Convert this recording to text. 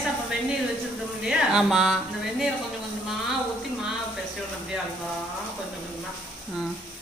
அப்போ வெந்நீர் வச்சிருக்கோம் இல்லையா? ஆமாம். இந்த வெந்நீரை கொஞ்சம் கொஞ்சமாக ஊற்றி மாவு பிசையணும். அப்படியே அல்வா கொஞ்சம் கொஞ்சமாக. ஆ.